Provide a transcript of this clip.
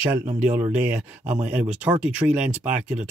Cheltenham the other day, and it was 33 lengths back to the